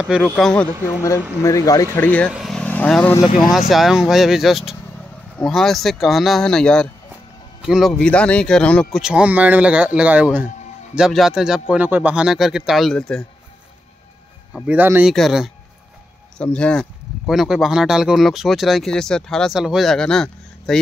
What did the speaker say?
पे रुका हूँ, देखिए वो मेरी गाड़ी खड़ी है। और यहाँ पे मतलब कि वहाँ से आया हूँ भाई अभी जस्ट। वहाँ से कहना है ना यार कि उन लोग विदा नहीं कर रहे हैं, उन लोग कुछ और माइंड में लगाए हुए हैं। जब जाते हैं जब कोई ना कोई बहाना करके टाल देते हैं, अब विदा नहीं कर रहे हैं, समझें। कोई ना कोई बहाना टाल के उन लोग सोच रहे हैं कि जैसे 18 साल हो जाएगा ना। तो।